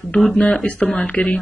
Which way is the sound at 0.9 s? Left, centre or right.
Left.